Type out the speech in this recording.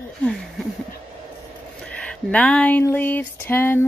9 leaves, 10